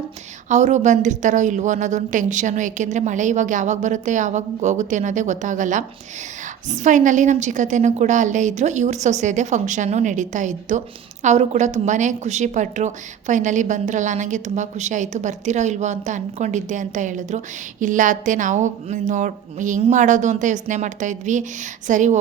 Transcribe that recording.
ಅವರು ಬಂದಿರ್ತಾರೋ ಇಲ್ವೋ ಅನ್ನೋದೊಂದು ಟೆನ್ಷನು. ಏಕೆಂದರೆ ಮಳೆ ಇವಾಗ ಯಾವಾಗ ಬರುತ್ತೆ ಯಾವಾಗ ಹೋಗುತ್ತೆ ಅನ್ನೋದೇ ಗೊತ್ತಾಗಲ್ಲ. ಫೈನಲಿ ನಮ್ಮ ಚಿಕ್ಕತ್ತೆನೂ ಕೂಡ ಅಲ್ಲೇ ಇದ್ದರು. ಇವ್ರ ಸೊಸೆದೇ ಫಂಕ್ಷನ್ನು ನಡೀತಾ ಇತ್ತು. ಅವರು ಕೂಡ ತುಂಬಾ ಖುಷಿಪಟ್ಟರು. ಫೈನಲಿ ಬಂದ್ರಲ್ಲ, ನನಗೆ ತುಂಬ ಖುಷಿ ಆಯಿತು, ಬರ್ತೀರೋ ಇಲ್ವೋ ಅಂತ ಅಂದ್ಕೊಂಡಿದ್ದೆ ಅಂತ ಹೇಳಿದ್ರು. ಇಲ್ಲ ಅತ್ತೆ, ನಾವು ಹೆಂಗೆ ಮಾಡೋದು ಅಂತ ಯೋಚನೆ ಮಾಡ್ತಾಯಿದ್ವಿ, ಸರಿ.